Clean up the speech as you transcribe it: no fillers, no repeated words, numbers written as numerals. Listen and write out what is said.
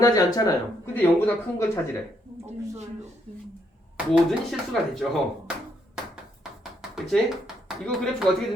변하지 않잖아요. 근데 0보다 큰 걸 찾으래. 없어요. 모든 실수가 되죠. 그치? 이거 그래프가 어떻게